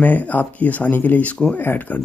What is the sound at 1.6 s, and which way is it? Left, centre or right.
Speech, left.